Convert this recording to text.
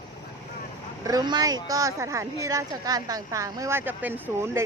หรือไม่ก็สถานที่ราชการต่างๆ ไม่ว่าจะเป็นศูนย์เด็ก